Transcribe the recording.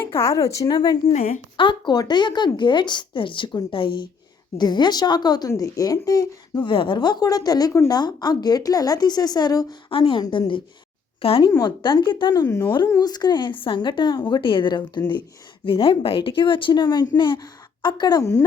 Car వచ్చిన వెంటనే ఆ కోట యొక్క గేట్స్ తెరుచుకుంటాయి. దివ్య షాక్ అవుతుంది. ఏంటి నువ్వెవరివో కూడా తెలియకుండా ఆ గేట్లు ఎలా తీసేశారు అని అంటుంది. కానీ మొత్తానికి తను నోరు మూసుకునే సంఘటన ఒకటి ఎదురవుతుంది. వినయ్ బయటికి వచ్చిన వెంటనే అక్కడ ఉన్న